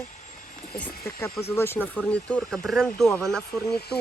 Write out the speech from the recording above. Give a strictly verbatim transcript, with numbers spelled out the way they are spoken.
Ось така позолочена фурнітурка, брендована фурнітурка.